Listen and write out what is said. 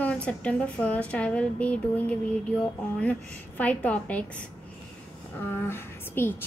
On September 1st, I will be doing a video on 5 topics. Speech.